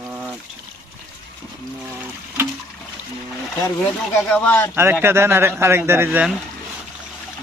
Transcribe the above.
8, 9, 9। ফের ঘুরে দেবো কাকা আবার। আরেকটা দেন, আরেক দাঁড়ি দেন।